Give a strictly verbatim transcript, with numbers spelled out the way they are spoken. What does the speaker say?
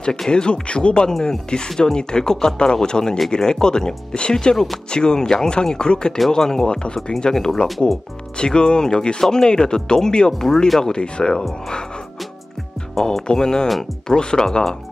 진짜 계속 주고받는 디스전이 될 것 같다라고 저는 얘기를 했거든요. 근데 실제로 지금 양상이 그렇게 되어가는 것 같아서 굉장히 놀랐고, 지금 여기 썸네일에도 Don't be a bully라고 돼 있어요. 어, 보면은 브로스라가.